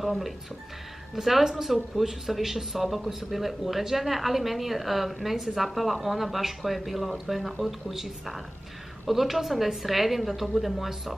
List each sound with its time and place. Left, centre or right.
0.0 s speech: centre